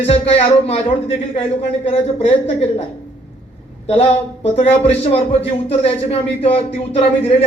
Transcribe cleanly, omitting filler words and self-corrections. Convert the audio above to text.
साहेब, काही आरोप माझ्यावरती देखील काही लोकांनी करायचा प्रयत्न केलेला आहे. त्याला पत्रकार परिषदेमार्फत जे उत्तर द्यायचे ती उत्तर आम्ही दिलेली.